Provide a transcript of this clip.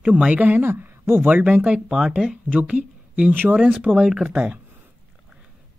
जो माइगा है ना वो वर्ल्ड बैंक का एक पार्ट है जो कि इंश्योरेंस प्रोवाइड करता है।